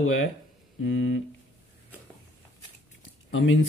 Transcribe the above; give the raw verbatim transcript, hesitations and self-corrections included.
हुआ है अमीन।